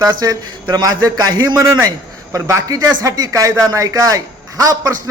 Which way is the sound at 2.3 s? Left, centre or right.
Right.